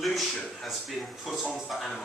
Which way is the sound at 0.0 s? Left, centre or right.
Centre.